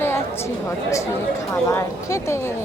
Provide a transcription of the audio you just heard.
যাচ্ছি হচ্ছে খাবার খেতে।